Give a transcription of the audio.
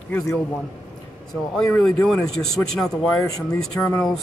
Here's the old one. So all you're really doing is just switching out the wires from these terminals.